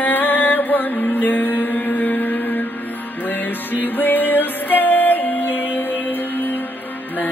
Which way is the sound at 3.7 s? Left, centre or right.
Left.